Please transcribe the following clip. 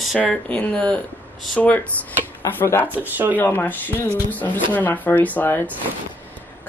Shirt and the shorts. I forgot to show y'all my shoes. I'm just wearing my furry slides.